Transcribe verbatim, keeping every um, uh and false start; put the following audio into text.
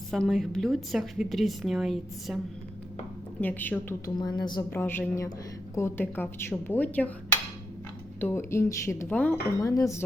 Самих блюдцях відрізняється. Якщо тут у мене зображення котика в чоботях, то інші два у мене.